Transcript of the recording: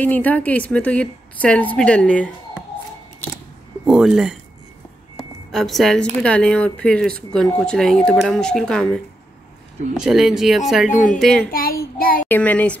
नहीं था कि इसमें तो ये सेल्स भी डलने हैं। ओले अब सेल्स भी डालें और फिर इसको गन को चलाएंगे तो बड़ा मुश्किल काम है। चलें जी अब सेल ढूंढते हैं। ये मैंने इस।